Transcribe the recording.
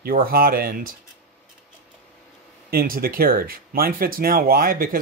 your Hotend into the carriage. Mine fits now. Why? Because